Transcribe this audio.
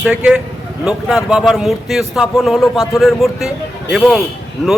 থেকে লোকনাথ বাবার মূর্তি স্থাপন হলো, পাথরের মূর্তি, এবং।